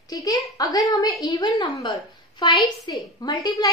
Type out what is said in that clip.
ठीक है, अगर हमें इवन नंबर 5 से मल्टीप्लाई